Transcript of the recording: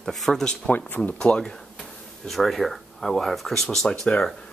The furthest point from the plug is right here. I will have Christmas lights there.